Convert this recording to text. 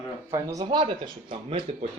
Файно загладити, щоб там мити потім.